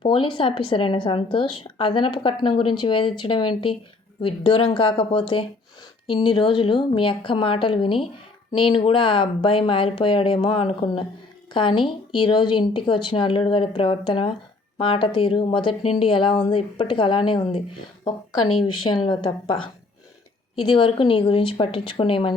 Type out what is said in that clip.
Police officer అయిన సంతోష్ అదనపు కట్నం గురించి వేధించడం ఏంటి? విడ్డూరం కాకపోతే. ఇన్ని రోజులు మీ అక్క మాటలు విని నేను కూడా ఆ అబ్బాయి మారిపోయాడేమో అనుకున్నా. కానీ ఈరోజు ఇంటికి వచ్చిన అల్లుడు గారి ప్రవర్తన, మాట తీరు మొదటి నుండి ఎలా ఉందో ఇప్పటికి అలానే ఉంది. ఒక్క నీ విషయంలో తప్ప. ఇది వరకు నీ గురించి పట్టించుకునే మనిషి.